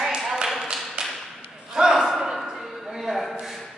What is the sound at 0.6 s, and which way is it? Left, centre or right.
Tap, centre.